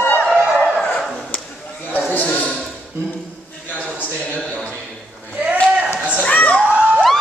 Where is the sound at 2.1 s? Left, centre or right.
Left.